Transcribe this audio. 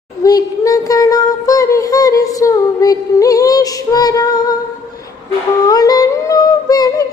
ವಿಘ್ನಗಳ ಪರಿಹರಿಸು Vighneshwara, ಬಾಳನ್ನು.